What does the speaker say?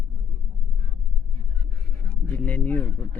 Dinleniyor burada.